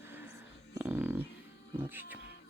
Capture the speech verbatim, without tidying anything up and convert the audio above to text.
М, Значить.